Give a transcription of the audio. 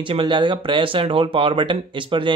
नीचे मिल जाएगा press and hold power button, इस पर जाएंगे।